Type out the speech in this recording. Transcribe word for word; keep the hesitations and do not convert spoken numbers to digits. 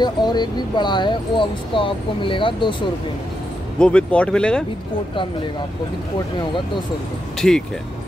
और एक भी बड़ा है वो अब उसका आपको मिलेगा दो सौ रुपये में। वो विद पॉट मिलेगा? विद पॉट का मिलेगा आपको, विद पॉट में होगा दो सौ रुपये। ठीक है।